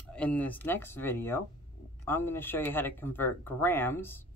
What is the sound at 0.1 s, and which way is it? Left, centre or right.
Speech, centre.